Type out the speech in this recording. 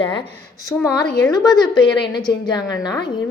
சுமார் 70 பேரை என்ன செஞ்சாங்கன்னா.